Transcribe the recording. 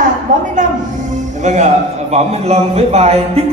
Võ Minh Lâm. Vâng ạ, Võ Minh Lâm với vai Tiết.